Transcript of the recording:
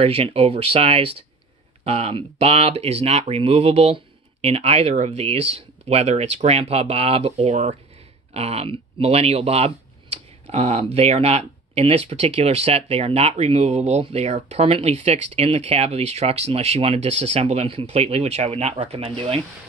And oversized. Bob is not removable in either of these, whether it's Grandpa Bob or Millennial Bob. They are not, in this particular set, they are not removable. They are permanently fixed in the cab of these trucks unless you want to disassemble them completely, which I would not recommend doing.